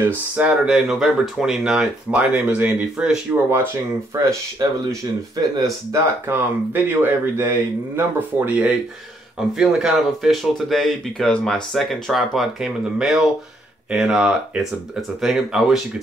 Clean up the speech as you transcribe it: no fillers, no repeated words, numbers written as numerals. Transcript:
It's Saturday, November 29th. My name is Andy Frisch. You are watching freshevolutionfitness.com video every day, number 48. I'm feeling kind of official today because my second tripod came in the mail, and it's a thing. I wish you could